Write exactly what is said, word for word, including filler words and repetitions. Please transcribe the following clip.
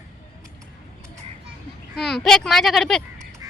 हम्म, फेक माझ्याकडे फेक.